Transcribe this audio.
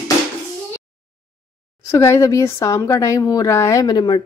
So guys अभी ये शाम का टाइम हो रहा है, मैंने।